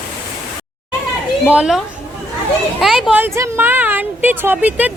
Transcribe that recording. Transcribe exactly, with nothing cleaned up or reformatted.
বলো। এই বলছে মা, আন্টি ছবিতে।